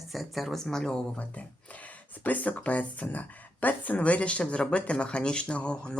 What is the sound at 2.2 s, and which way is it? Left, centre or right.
Speech, left.